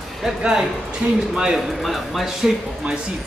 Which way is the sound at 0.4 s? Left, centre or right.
Centre.